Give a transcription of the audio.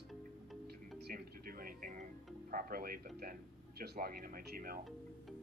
Didn't seem to do anything properly, but then just logging into my Gmail.